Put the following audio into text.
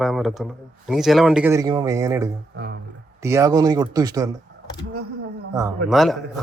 വരത്തുള്ളൂ. എനിക്ക് ചില വണ്ടിക്കകത്തിരിക്കുമ്പോൾ വേദന എടുക്കും. ടിയാഗോ ഒന്നും എനിക്ക് ഒട്ടും ഇഷ്ടമല്ല. ആ, എന്നാൽ.